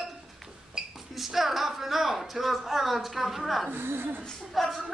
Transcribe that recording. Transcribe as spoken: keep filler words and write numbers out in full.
He stared half an hour till his eyelids got red. That's